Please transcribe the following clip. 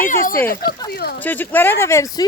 Teyzesi. Çocuklara da ver suyu.